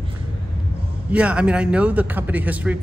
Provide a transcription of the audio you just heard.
Yeah, I mean, I know the company history.